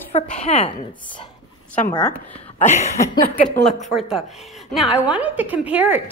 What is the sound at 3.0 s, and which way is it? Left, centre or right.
Speech, centre.